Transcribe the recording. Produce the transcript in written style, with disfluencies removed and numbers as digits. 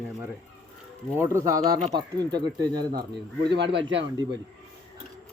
Motor സാധാരണ 10 മിനിറ്റൊക്കെ ഇട്ട് കഴിഞ്ഞാൽ നിറഞ്ഞിരുന്നു. പൊളിച്ച് പാട് വലിച്ചാൽ വണ്ടി വലി.